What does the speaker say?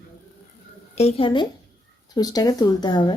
এইখানে ছুঁচটাকে তুলতে হবে।